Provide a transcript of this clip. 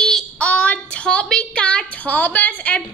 On Tomica Thomas and